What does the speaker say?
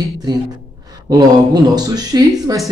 30. Logo, o nosso x vai ser